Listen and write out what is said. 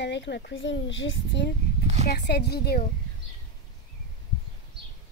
Avec ma cousine Justine faire cette vidéo.